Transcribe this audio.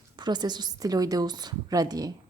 Processus styloideus radii.